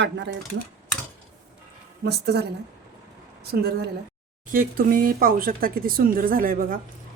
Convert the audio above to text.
काढणार आहे यातनं. मस्त झालेला आहे, सुंदर झालेला आहे केक. तुम्ही पाहू शकता किती सुंदर झाला आहे बघा.